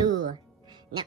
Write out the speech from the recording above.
Ooh. Now.